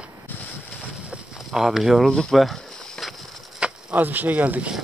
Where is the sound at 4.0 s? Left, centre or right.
Right.